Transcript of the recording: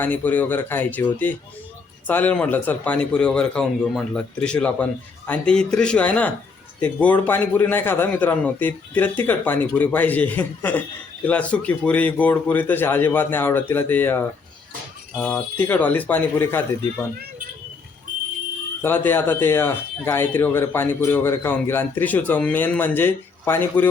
पाणीपुरी वगैरे खायची होती. चालेल म्हटलं, चल पाणीपुरी वगैरे खाऊन घेऊ म्हटलं त्रिशूला पण. आणि ते त्रिशू आहे ना, ते गोड पाणीपुरी नाही खाता मित्रांनो, ते तिला तिखट पाणीपुरी पाहिजे. तिला सुकी पुरी, गोड पुरी तशी अजिबात नाही आवडत तिला. ते तिखटवालीच पाणीपुरी खाते ती पण. चला, ते आता ते गायत्री वगैरे पाणीपुरी वगैरे खाऊन गेला. आणि त्रिशूचं मेन म्हणजे पाणीपुरी.